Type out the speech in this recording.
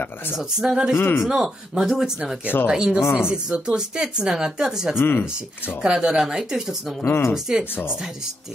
だからさ。そう、つながる一つの窓口なわけよ。だからインド占星術を通してつながって私は伝えるし、体占いという一つのものを通して伝えるしっていう。